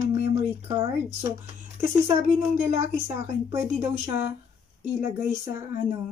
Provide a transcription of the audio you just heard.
Memory card. So, kasi sabi nung lalaki sa akin, pwede daw siya ilagay sa ano.